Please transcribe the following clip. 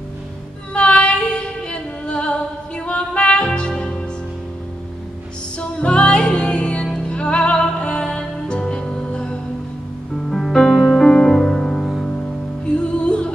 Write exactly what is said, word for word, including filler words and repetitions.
Mighty in love, you are matchless. So mighty in power and in love. You